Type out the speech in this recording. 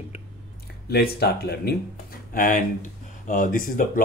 Let's start learning. And this is the plot.